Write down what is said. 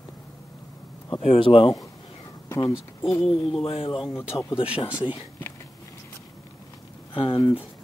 Up here as well, runs all the way along the top of the chassis, and